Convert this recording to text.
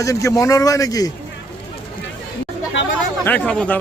কি মনোহর ভাই নাকি? হ্যাঁ খাবো।